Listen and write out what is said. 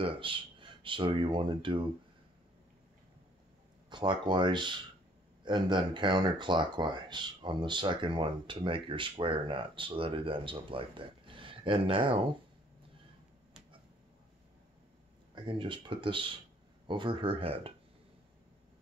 This. So you want to do clockwise and then counterclockwise on the second one to make your square knot so that it ends up like that. And now I can just put this over her head.